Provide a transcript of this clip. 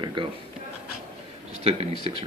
There you go. Just type any 6 or